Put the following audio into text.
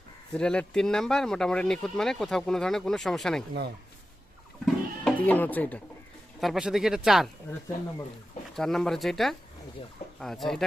সিরিয়ালের 3 নাম্বার, মোটামুটি নিখুঁত, মানে কোথাও কোনো ধরনের কোনো সমস্যা নেই। না। 3 হচ্ছে এটা। তার পাশে দেখি এটা 4। এটা 4 নম্বর। 4 নাম্বার হচ্ছে এটা। আচ্ছা, এটা।